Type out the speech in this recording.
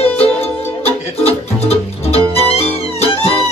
(no speech)